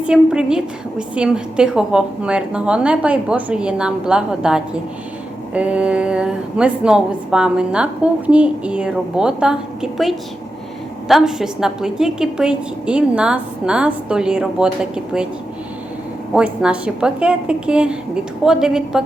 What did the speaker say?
Всім привіт, усім тихого, мирного неба і Божої нам благодаті. Ми знову з вами на кухні, і робота кипить. Там щось на плиті кипить, і в нас на столі робота кипить. Ось наші пакетики, відходи від пакетиків.